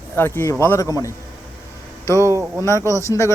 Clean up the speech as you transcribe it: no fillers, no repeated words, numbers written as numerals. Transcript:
আর কি ভালো রকম। তো ওনার কথা চিন্তা করে।